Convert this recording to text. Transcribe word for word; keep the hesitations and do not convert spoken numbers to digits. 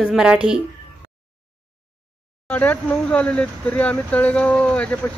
मराठी. साडेआठ नऊ झालेले आहेत, तरी आम्ही तळेगाव ह्याच्यापाशी.